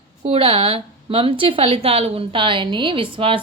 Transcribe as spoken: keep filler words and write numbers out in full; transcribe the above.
కూడా మంచి ఫలితాలు ఉంటాయని విశ్వాసం.